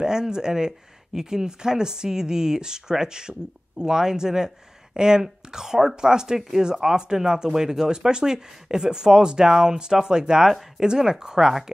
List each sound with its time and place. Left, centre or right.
0.0 s speech: centre